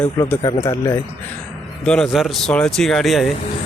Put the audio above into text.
उपलब्ध करण्यात आलेली आहे. 2016ची गाडी आहे.